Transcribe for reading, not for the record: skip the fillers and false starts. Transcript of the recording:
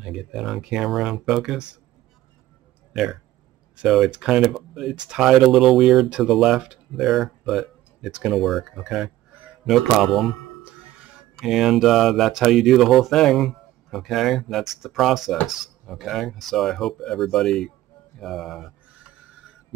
I get that on camera and focus. There. So it's tied a little weird to the left there, but it's going to work, okay? No problem. And that's how you do the whole thing, okay? That's the process, okay? So I hope everybody